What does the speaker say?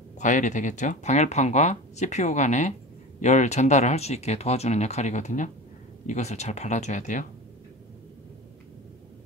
과열이 되겠죠. 방열판과 CPU 간의 열 전달을 할 수 있게 도와주는 역할이거든요. 이것을 잘 발라줘야 돼요.